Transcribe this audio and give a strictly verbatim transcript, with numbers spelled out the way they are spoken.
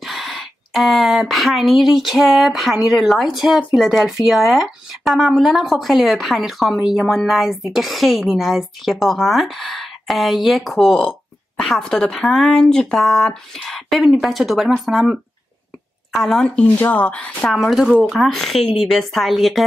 پنیری که پنیر light فیلادلفیاه و معمولا هم خب خیلی به پنیر خامه ما نزدیکه، خیلی نزدیکه واقعا، یک و هفتاد و پنج. و ببینید بچه، دوباره مثلا الان اینجا در مورد روغن خیلی به سلیقه.